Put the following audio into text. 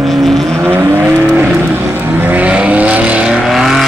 (no speech)